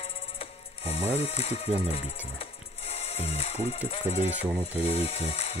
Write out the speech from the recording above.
O Marių tai tik viena bitė. Ėmė pulti, kada jis jau nutarė eiti.